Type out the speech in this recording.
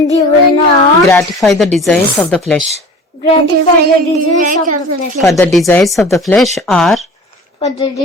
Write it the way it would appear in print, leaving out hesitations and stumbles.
You will not gratify the desires of the flesh. Gratify the desires of the flesh. For the desires of the flesh are For the